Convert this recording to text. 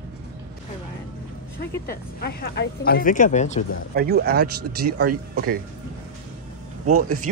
Okay, Ryan. Should I get this? I think I've answered that. Are you actually, okay. Well, if you